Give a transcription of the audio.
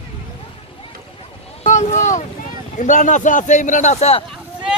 ইমরান আছে, আছে, ইমরান আছে।